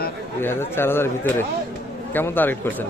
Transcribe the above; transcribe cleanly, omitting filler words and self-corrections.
2000 4000 ভিতরে। কেমন টার্গেট করছেন?